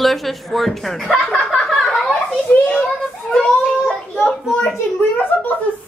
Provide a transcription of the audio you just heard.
Delicious fortune. She stole the fortune. We were supposed to